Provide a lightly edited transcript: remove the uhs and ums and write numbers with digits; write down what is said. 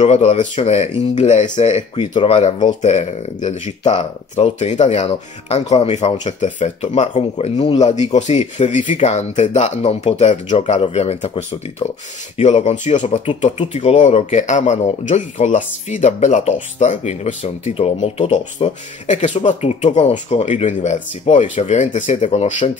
Giocato la versione inglese e qui trovare a volte delle città tradotte in italiano ancora mi fa un certo effetto, ma comunque nulla di così terrificante da non poter giocare ovviamente a questo titolo. Io lo consiglio soprattutto a tutti coloro che amano giochi con la sfida bella tosta, quindi questo è un titolo molto tosto, e che soprattutto conoscono i due universi. Poi se ovviamente siete conoscenti